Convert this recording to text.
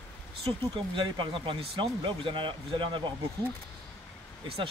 Surtout quand vous allez par exemple en Islande, là vous allez en avoir beaucoup. Et ça